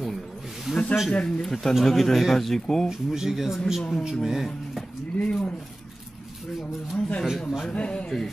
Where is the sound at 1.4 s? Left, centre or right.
Centre.